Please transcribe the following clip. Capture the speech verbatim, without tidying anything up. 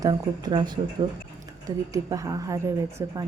खूप त्रास होतो. तर इथे पहा, हा रव्याचं पाणी.